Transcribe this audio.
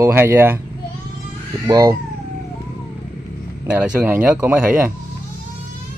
Hai da Jumbo. Này là xương hàng nhớt của máy thủy nha.